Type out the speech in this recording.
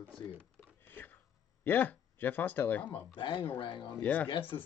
Let's see it. Yeah, Jeff Hostetler. I'm a bangarang on these guesses.